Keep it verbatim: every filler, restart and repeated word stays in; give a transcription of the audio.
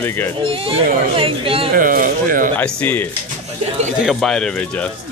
Really good. Yeah, Oh my God. Yeah, yeah. I see it. You take a bite of it, Jeff.